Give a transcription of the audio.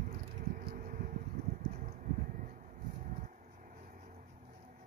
(no speech)